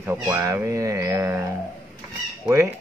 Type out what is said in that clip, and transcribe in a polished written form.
Thảo quả với quế.